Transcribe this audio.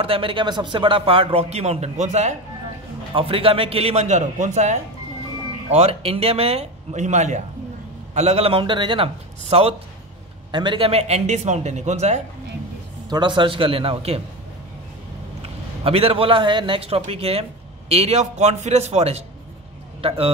North America में सबसे बड़ा पहाड़ रॉकी माउंटेन कौन सा है? अफ्रीका में किलिमंजारो कौन सा है? और इंडिया में हिमालय। अलग अलग माउंटेन रेंज है ना। साउथ अमेरिका में एंडीज माउंटेन है, कौन सा है? थोड़ा सर्च कर लेना, ओके। अब इधर बोला है नेक्स्ट टॉपिक है area of coniferous forest.